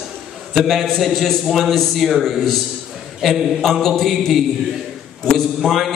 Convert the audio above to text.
The Mets had just won the series, and Uncle Peepee was minding.